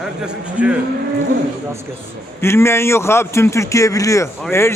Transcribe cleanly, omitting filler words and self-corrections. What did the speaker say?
Erciyes'in çiçeği. Bilmeyen yok abi, tüm Türkiye biliyor.